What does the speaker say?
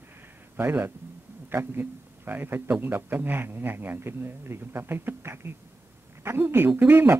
Phải là phải tụng đọc cả ngàn ngàn ngàn kinh thì chúng ta thấy tất cả cái thắng diệu, cái bí mật.